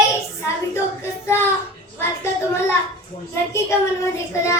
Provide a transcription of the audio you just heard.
हा व्हिडिओ कसा वाटला तुम्हाला नक्की कमेंटमध्ये करा.